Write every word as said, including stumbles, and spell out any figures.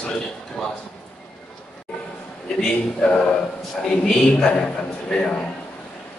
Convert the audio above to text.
Selanjutnya, terima kasih. Jadi eh, hari ini tanyakan saja yang.